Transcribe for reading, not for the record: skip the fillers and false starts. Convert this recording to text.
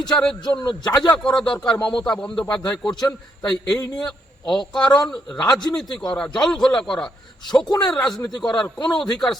বিচারের জন্য যা যা করা দরকার মমতা বন্দ্যোপাধ্যায় করছেন। তাই এই নিয়ে অকারণ রাজনীতি করা, জলঘোলা করা, শকুনের রাজনীতি করার কোনো অধিকার।